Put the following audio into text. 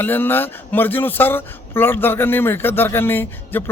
वाल्यांना मर्जीनुसार प्लॉटधारकांनी, मिळकतधारकांनी जे.